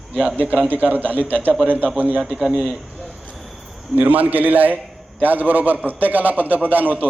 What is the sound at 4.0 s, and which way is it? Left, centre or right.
A man's voice, right.